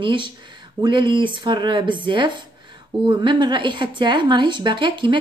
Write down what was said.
ولا لي صفر بزاف، و même الرائحة تاعه ما راهيش باقية كيما.